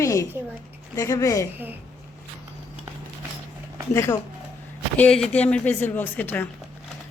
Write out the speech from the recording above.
দেখাবে? দেখো, এই যে তিয়ামের পেন্সিল বক্স এটা।